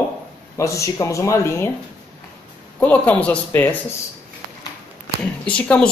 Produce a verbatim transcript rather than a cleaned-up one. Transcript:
Nós esticamos uma linha, colocamos as peças, esticamos.